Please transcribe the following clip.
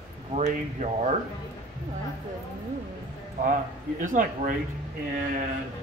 Graveyard. Isn't that great? And